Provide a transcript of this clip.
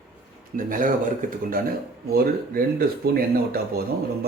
இந்த மிளகை வறுக்கிறதுக்கு உண்டான ஒரு 2 ஸ்பூன் எண்ணெய் விட்டால் போதும். ரொம்ப